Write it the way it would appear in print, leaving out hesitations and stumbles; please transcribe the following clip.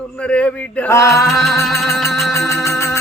ఉన్నరే బిడ్డ.